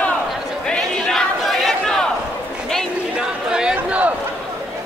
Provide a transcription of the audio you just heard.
Není nám to jedno! Není nám to jedno!